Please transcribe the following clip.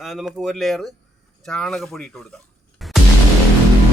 നമുക്ക് ഒരു ലെയർ ചാണകപ്പൊടി ഇട്ട് കൊടുക്കാം.